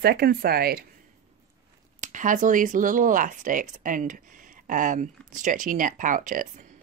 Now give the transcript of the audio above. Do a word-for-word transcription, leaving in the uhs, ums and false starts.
Second side has all these little elastics and um, stretchy net pouches.